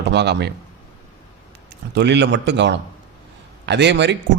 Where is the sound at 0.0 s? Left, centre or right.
Right.